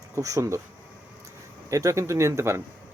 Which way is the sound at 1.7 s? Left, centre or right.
Right.